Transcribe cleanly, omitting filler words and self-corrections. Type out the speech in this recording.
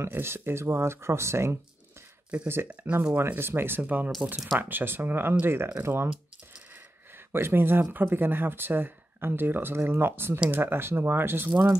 Is wires crossing, because it, number one, it just makes them vulnerable to fracture. So I'm going to undo that little one, which means I'm probably going to have to undo lots of little knots and things like that in the wire. It's just one of